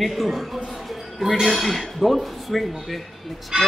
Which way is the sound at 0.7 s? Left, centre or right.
Centre.